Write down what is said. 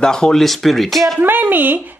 The Holy Spirit. Ket me ni.